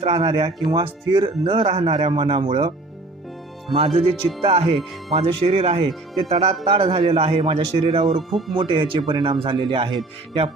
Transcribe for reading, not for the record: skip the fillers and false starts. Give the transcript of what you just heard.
राहणाऱ्या किंवा स्थिर न राहणाऱ्या मनामुळं माझं जे चित्त आहे, माझं शरीर आहे, ते तडाताड झालेलं आहे. माझ्या शरीरावर खूप मोठे ह्याचे परिणाम झालेले आहेत. या.